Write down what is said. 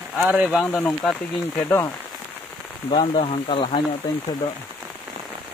ᱟᱨᱮ ᱵᱟᱝ ᱫᱚ ᱱᱚᱝᱠᱟ ᱛᱮᱜᱮᱧ ᱯᱷᱮᱰᱚᱜ, ᱵᱟᱝ ᱫᱚ ᱦᱟᱱᱠᱟ ᱞᱟᱦᱟ ᱧᱚᱜ ᱛᱮᱧ ᱯᱷᱮᱰᱚᱜ᱾